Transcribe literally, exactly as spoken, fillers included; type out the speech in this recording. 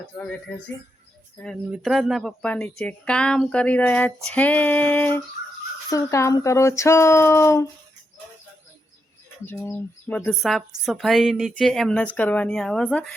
વાંચવા બેઠા છે. મિત્રાજના પપ્પા નીચે કામ કરી રહ્યા છે. શું કામ કરો છો? જો, બધું સાફ સફાઈ નીચે એમને જ કરવાની આવે છે.